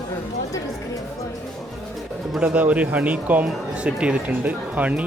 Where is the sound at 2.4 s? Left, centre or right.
Centre.